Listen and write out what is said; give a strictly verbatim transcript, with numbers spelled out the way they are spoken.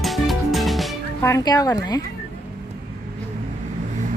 วางแก้วก่อนไหม